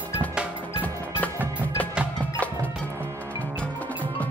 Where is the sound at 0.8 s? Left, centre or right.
Left.